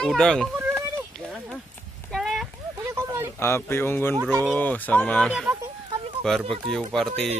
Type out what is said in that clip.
Udang. Api unggun bro, sama barbecue party.